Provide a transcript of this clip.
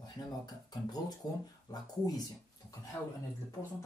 وحنا ما كنبغيو تكون la cohésion. Donc كنحاول ان هاد ال pourcentage.